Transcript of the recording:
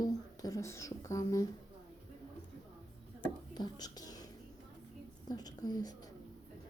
Teraz szukamy taczki. Taczka jest.